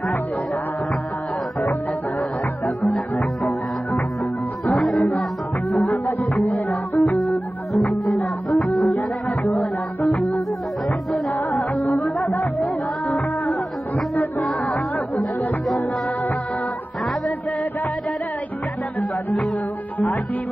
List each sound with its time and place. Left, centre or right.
2.6 s music: centre
4.6 s music: centre
6.5 s music: left
8.5 s music: centre
8.9 s music: left
10.0 s music: centre
14.4 s music: centre